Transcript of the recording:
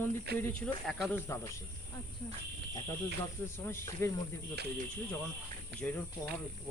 মন্দির তৈরি ছিল একাদশ দ্বাদশে। আচ্ছা। একাদশ দ্বাদশের সময় শিবের মন্দিরগুলো তৈরি হয়েছিল, যখন জৈনর প্রভাব।